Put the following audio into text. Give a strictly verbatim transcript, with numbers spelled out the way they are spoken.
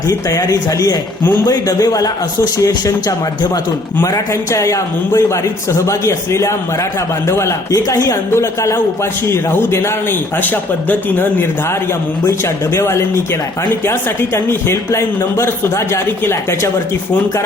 ही तयारी झाली आहे मुंबई डबेवाला असोसिएशनच्या माध्यमातून. मराठ्यांच्या या मुंबई वारीत सहभागी असलेल्या मराठा बांधवाला एकाही आंदोलकाला उपाशी राहू देणार नाही, अशा पद्धतीनं निर्धार या मुंबईच्या डबेवाल्यांनी केलाय आणि त्यासाठी त्यांनी हेल्पलाईन नंबर सुद्धा जारी केलाय. त्याच्यावरती फोन करा.